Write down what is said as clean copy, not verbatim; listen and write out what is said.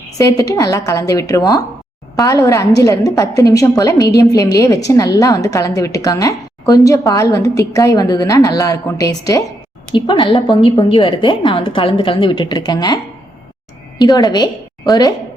சேர்த்துட்டு நல்லா கலந்து விட்டுருவோம். பால் ஒரு 5லேருந்து 10 நிமிஷம் போல் மீடியம் ஃப்ளேம்லேயே வச்சு நல்லா வந்து கலந்து விட்டுக்கோங்க. கொஞ்சம் பால் வந்து திக்காய் வந்ததுன்னா நல்லாயிருக்கும் டேஸ்ட்டு. இப்போ நல்லா பொங்கி பொங்கி வருது. நான் வந்து கலந்து கலந்து விட்டுட்டு இருக்கேங்க. இதோடவே ஒரு